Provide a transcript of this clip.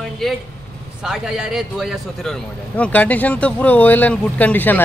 60,000-এ 2017-র model. এবং condition তো পুরো well and good condition.